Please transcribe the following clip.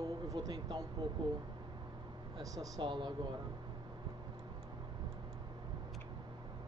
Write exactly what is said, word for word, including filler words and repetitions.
Eu vou tentar um pouco essa sala agora.